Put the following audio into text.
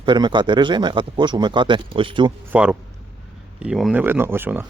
Перемикати режими, а також вмикати ось цю фару. Її вам не видно, ось вона.